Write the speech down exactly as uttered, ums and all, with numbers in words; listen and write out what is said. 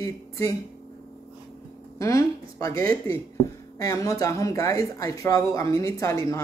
Eating hmm? Spaghetti. I am not at home, guys. I travel. I'm in Italy now.